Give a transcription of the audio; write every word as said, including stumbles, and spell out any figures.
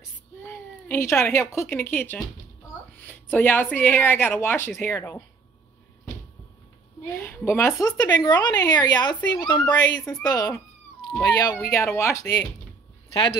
And he trying to help cook in the kitchen. So y'all see your hair? I gotta wash his hair though. But my sister been growing her hair, y'all see, with them braids and stuff. But yo, we gotta wash that. I just